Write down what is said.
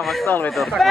Talviturkki.